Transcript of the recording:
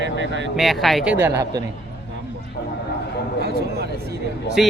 แม่ไข่จักเดือนแล้วครับตัวนี้ 4